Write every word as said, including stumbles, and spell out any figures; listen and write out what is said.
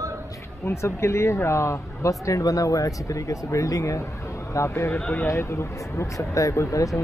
उन सब के लिए बस स्टैंड बना हुआ है, अच्छी तरीके से बिल्डिंग है। यहाँ पे अगर कोई आए तो रुक रुक सकता है, कोई परेशानी।